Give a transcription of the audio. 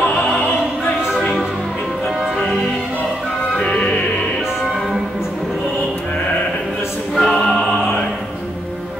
They sink in the deep abyss to endless night.